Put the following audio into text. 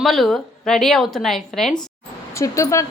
బొమ్మలు రెడీ అవుతున్నాయి ఫ్రెండ్స్. చుట్టుపక్కల.